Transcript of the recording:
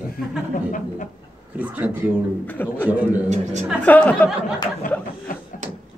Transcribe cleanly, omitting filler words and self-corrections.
예, 그 크리스찬 디올 너무 잘 어울려요. 네.